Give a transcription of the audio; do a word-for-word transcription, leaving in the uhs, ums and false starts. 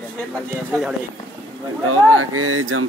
दौड़ के जंप।